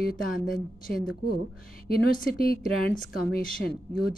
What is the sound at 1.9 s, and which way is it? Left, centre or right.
A woman's voice, left.